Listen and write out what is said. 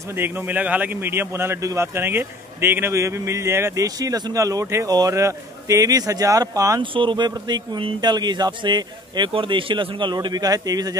इसमें देखने को मिलेगा। हालांकि मीडियम पुना लड्डू की बात करेंगे, देखने को ये भी मिल जाएगा। देशी लहसुन का लोट है और 23,500 रुपये प्रति क्विंटल के हिसाब से एक और देशी लहसुन का लोट बिका है। 23,000।